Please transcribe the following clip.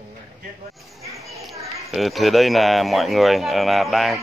Thì đây là mọi người là đang.